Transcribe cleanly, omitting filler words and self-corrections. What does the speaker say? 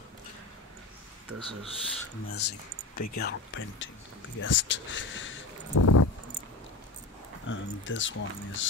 This is amazing, bigger painting, biggest. And this one is.